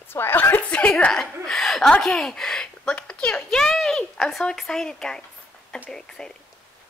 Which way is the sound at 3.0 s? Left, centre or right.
Centre.